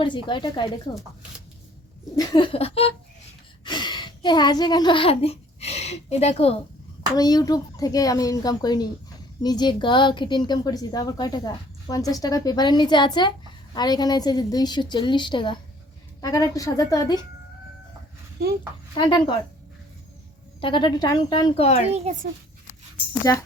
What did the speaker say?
করেছি কয় টাকায় দেখো। এ হাসে কেন আদি? এ দেখো, কোনো ইউটিউব থেকে আমি ইনকাম করিনি, নিজে গা খেটে ইনকাম করেছি। তারপর কয় টাকা? 50 টাকা পেপারের নিচে আছে, আর এখানে আছে যে 240 টাকা। টাকাটা একটু সাজাতো আদি। টান টান কর টাকাটা, একটু টান টান কর। ঠিক আছে। যা।